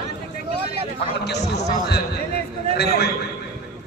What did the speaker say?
और उनके साथ साथ रेलवे।